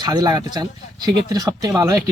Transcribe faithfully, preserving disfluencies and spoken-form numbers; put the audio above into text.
ছাদে লাগাতে চান, সেক্ষেত্রে সবথেকে ভালো হয় একটি।